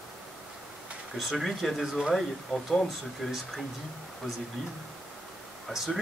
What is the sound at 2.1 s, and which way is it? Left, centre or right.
Speech, centre.